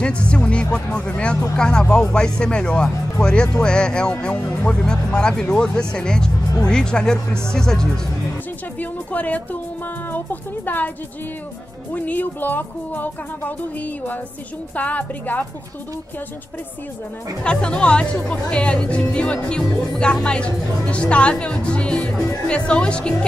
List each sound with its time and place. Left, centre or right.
0.0 s speech: centre
8.7 s speech: centre
11.9 s speech: left
17.4 s speech: centre